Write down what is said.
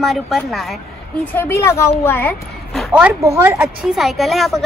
हमारे ऊपर ना आए। पीछे भी लगा हुआ है और बहुत अच्छी साइकिल है। आप अगर